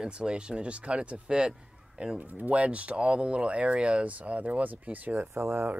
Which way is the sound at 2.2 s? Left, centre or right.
Right.